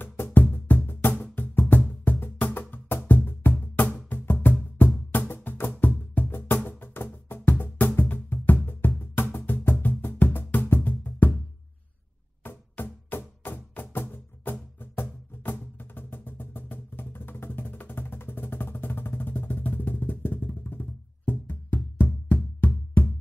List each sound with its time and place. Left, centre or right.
0.0 s music: left
12.4 s music: left